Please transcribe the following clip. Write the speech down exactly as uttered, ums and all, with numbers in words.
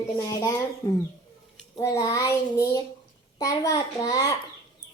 Madam. వాళ్ళ ఆయన్ని తర్వాత.